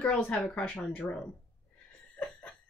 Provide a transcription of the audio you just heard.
Girls have a crush on Jerome.